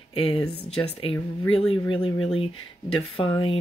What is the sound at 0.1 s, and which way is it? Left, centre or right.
Speech, left.